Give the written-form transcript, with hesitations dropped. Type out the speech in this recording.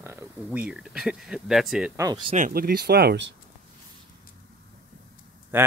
Weird. That's it. Oh, snap. Look at these flowers.